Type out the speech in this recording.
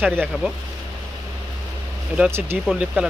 শাড়ি দেখাবো, এটা হচ্ছে deep olive colour.